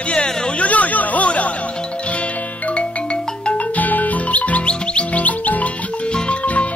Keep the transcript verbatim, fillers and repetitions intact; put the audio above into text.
Tierra, uy, uy, uy, ahora.